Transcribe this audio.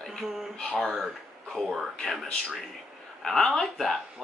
Like hardcore chemistry. And I like that.